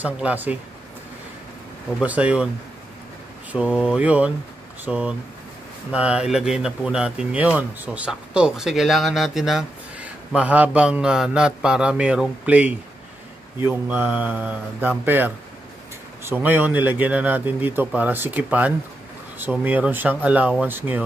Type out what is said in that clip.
Isang klase. O basta yun. So, yun. So, nailagay na po natin ngayon. So, sakto. Kasi kailangan natin ng mahabang nut para merong play yung damper. So, ngayon, nilagyan na natin dito para sikipan. So, meron siyang allowance ngayon.